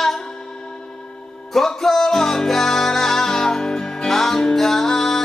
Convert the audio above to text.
心からあんた。